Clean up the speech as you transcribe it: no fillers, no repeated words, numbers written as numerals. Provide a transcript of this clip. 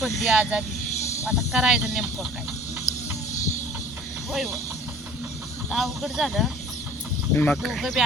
पडली आजारी, आता करायचं नेमकं काय? होय होय. अवघड झालं. मग. दोघं बी.